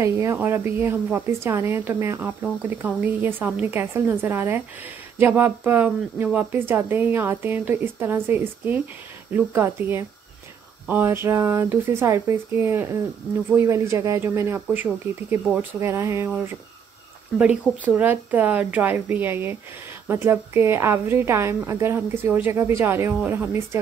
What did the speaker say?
है। और अभी ये हम वापस जा रहे हैं तो मैं आप लोगों को दिखाऊंगी। ये सामने कैसल नज़र आ रहा है। जब आप वापस जाते हैं या आते हैं तो इस तरह से इसकी लुक आती है। और दूसरी साइड पे इसके वही वाली जगह है जो मैंने आपको शो की थी कि बोट्स वगैरह हैं और बड़ी खूबसूरत ड्राइव भी है ये। मतलब कि एवरी टाइम अगर हम किसी और जगह भी जा रहे हों और हम इस जगह।